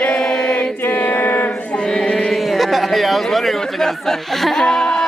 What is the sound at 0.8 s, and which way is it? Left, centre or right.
Chant, left.